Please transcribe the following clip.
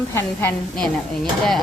แผ่นแผ่นเนี่ยนะอย่างเงี้ยได้